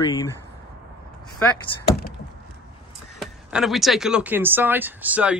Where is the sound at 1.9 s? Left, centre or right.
Left.